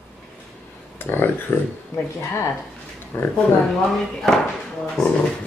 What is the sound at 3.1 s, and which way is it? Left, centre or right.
Speech, left.